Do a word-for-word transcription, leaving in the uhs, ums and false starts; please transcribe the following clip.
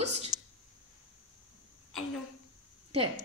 I know. There.